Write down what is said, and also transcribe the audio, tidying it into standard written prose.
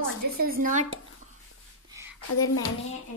This is not, अगर मैंने।